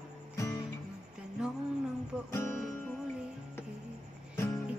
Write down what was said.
Magtanong ng paulit-ulit.